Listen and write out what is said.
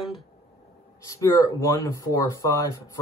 Spirit 145.